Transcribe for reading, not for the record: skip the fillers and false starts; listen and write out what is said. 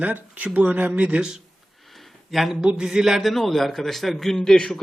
Ki bu önemlidir. Yani bu dizilerde ne oluyor arkadaşlar? Günde şu